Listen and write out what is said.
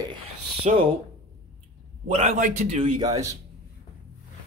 So what I like to do, you guys,